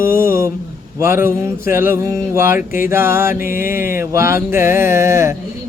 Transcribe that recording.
வரவும் செலவும் வாழ்க்கைதானே வாங்க.